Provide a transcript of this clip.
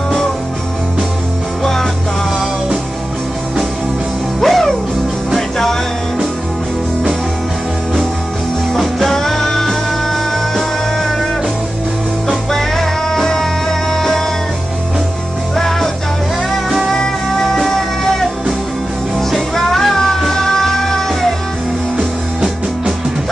ว่างเปล่า ในใจ ต้องเจอ ต้องเป็น แล้วจะเห็น ใช่ไหม